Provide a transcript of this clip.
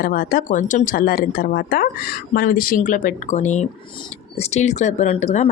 తర్వాత కొంచెం చల్లారిన తర్వాత మనం ఇది షింక్లో పెట్టుకొని స్టీల్ స్క్రబ్బర్ ఉంటుంది కదా.